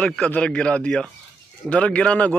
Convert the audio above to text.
का दरख्त गिरा दिया। दरख्त गिराना।